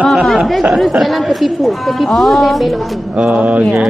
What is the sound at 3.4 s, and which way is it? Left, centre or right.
Mantra, right.